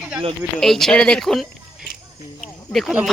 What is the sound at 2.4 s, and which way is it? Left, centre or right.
Snake, centre.